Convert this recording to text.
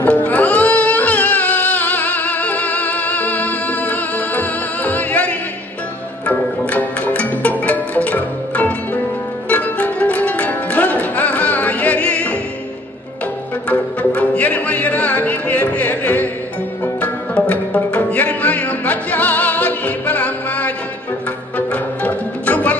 Yeri. Yeri. Yeri ma yerani debede. Yeri ma yo bacani bala maji.